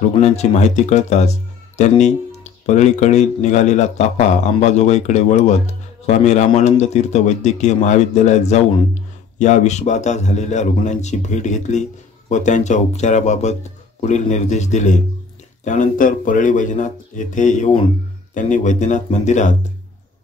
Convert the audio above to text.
रुग्णांची माहिती कळताच त्यांनी परळीकडे निघालेला ताफा अंबाजोगाईकडे वळवत स्वामी रामानंद तीर्थ वैद्यकीय महाविद्यालयात जाऊन या विषबाधा झालेल्या रुग्णांची भेट घेतली व त्यांच्या उपचाराबाबत पुढील निर्देश दिले. त्यानंतर परळी वैजनाथ येथे येऊन त्यांनी वैद्यनाथ मंदिरात.